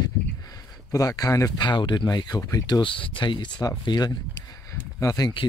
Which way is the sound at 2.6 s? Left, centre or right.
Left.